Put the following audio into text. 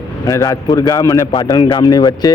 અને રાજપુર ગામ અને પાટણ ગામની વચ્ચે.